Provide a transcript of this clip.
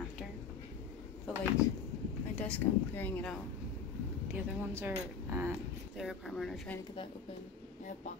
After. But like, my desk, I'm clearing it out. The other ones are at their apartment. Are trying to get that open. I have boxes.